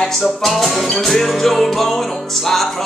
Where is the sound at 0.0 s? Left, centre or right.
Centre.